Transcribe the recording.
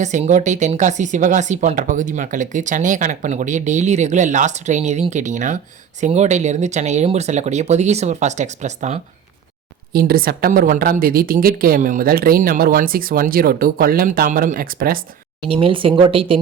செங்கோட்டை, தென்காசி, சிவகாசி போன்ற பகுதி மக்களுக்கு சென்னையை கனெக்ட் பண்ணக்கூடிய daily regular last train எதுன்னு கேட்டிங்கன்னா, செங்கோட்டையிலிருந்து சென்னை எழும்பூர் செல்லக்கூடிய பொதிகை super fast express தான். இன்று செப்டம்பர் 1ஆம் தேதி திங்கட்கிழமை முதல் train number 16102 Kollam Tambaram express இனிமேல் செங்கோட்டை,